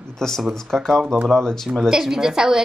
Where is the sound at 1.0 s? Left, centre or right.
Right.